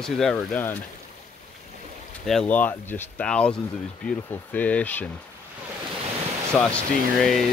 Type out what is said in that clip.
Things I've ever done. They had a lot, just thousands of these beautiful fish, and saw stingrays.